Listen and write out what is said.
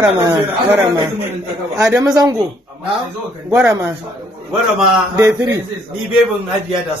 Gwarama, Gwarama. Adamu Zango. Gwarama. Gwarama. Day 3. Ni bebin Hajiya da.